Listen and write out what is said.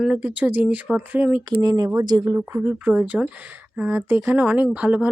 কিছু জিনিসপত্রই আমি কিনে নেব যেগুলো খুবই প্রয়োজন। তো এখানে অনেক ভালো ভালো।